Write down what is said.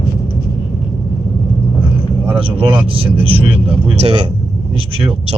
Yani aracın rolantisinde, şuyunda, buyunda hiçbir şey yok.